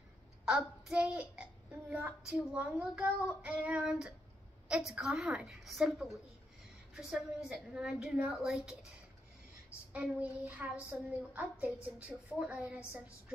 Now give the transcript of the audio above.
Update not too long ago, and it's gone, simply, for some reason, and I do not like it. And we have some new updates into Fortnite has since.